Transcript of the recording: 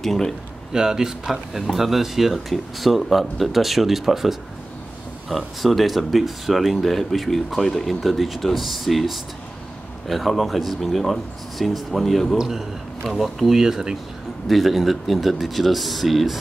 Right? Yeah, this part and sometimes here. Okay, so let's show this part first. So there's a big swelling there, which we call it the interdigital cyst. And how long has this been going on? Since 1 year ago? About 2 years, I think. This is the interdigital cyst.